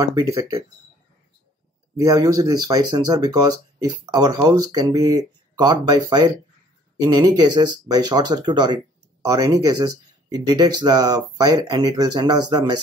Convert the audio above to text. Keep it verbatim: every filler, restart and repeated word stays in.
Be defected. We have used this fire sensor because if our house can be caught by fire in any cases, by short circuit or it, or any cases, it detects the fire and it will send us the message.